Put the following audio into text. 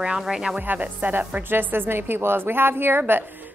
Around right now we have it set up for just as many people as we have here, but